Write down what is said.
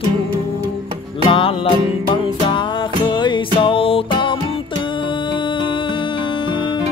Thu là lần băng giá khơi sầu tâm tư.